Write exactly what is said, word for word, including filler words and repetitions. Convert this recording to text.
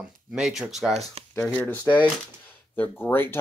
Matrix, guys, they're here to stay. They're great.